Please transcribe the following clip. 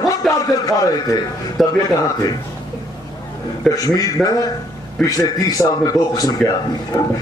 हम टार्चर खा रहे थे, तब ये कहां थे? कश्मीर में पिछले 30 साल में दो किस्म के आदमी थे।